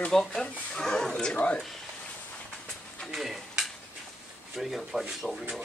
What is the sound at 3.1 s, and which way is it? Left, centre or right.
Stir, centre.